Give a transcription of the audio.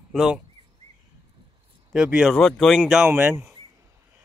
Look, there'll be a road going down, man.